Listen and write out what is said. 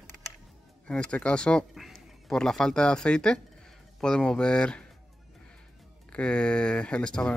En este caso, por la falta de aceite, podemos ver que el estado.